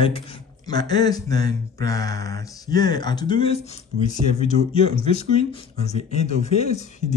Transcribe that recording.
Like my S9 Plus. Yeah, how to do this? You will see a video here on the screen on the end of this video.